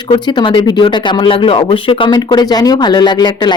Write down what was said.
করছি। তোমাদের ভিডিওটা কেমন লাগলো অবশ্যই কমেন্ট করে জানিও, ভালো লাগলে একটা।